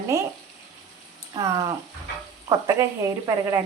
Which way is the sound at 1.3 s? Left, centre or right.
Centre.